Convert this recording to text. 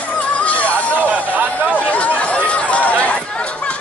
Yeah, I know.